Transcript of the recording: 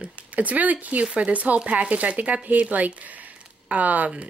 It's really cute for this whole package. I think I paid like